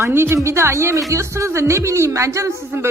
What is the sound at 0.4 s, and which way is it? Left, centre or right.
A woman's voice, right.